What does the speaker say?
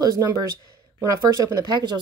Those numbers, when I first opened the package, I was